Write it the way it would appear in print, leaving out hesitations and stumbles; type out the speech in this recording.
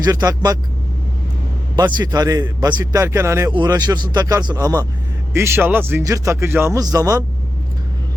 Zincir takmak basit, hani basit derken hani uğraşırsın takarsın ama inşallah zincir takacağımız zaman.